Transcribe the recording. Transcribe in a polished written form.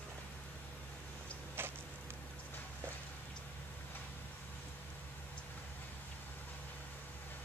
(no speech)